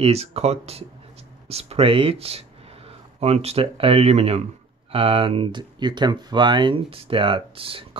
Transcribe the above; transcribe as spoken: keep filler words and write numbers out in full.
Is coat sprayed onto the aluminum, and you can find that.